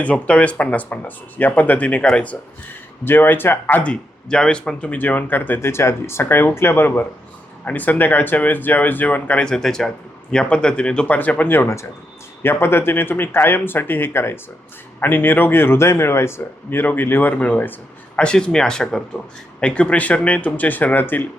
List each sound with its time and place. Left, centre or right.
0.0 s speech: left
3.8 s speech: centre
9.6 s a man's voice: centre
11.0 s speech: left
12.4 s speech: left
14.1 s speech: left
18.2 s speech: centre; by 21.2 s left